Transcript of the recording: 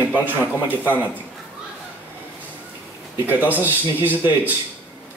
Να υπάρξουν ακόμα και θάνατοι. Η κατάσταση συνεχίζεται έτσι.